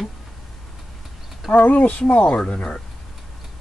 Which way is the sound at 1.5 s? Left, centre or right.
Left.